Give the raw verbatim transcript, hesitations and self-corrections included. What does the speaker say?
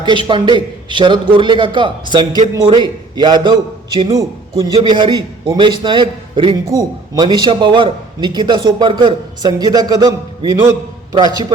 राकेश पांडे, शरद गोरले काका, संकेत मोरे, यादव, चिनू, कुंजबिहारी, उमेश नायक, रिंकू, मनीषा पवार, निकिता सोपारकर, संगीता कदम, विनोद, प्राची.